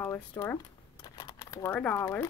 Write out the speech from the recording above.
Dollar store for $1.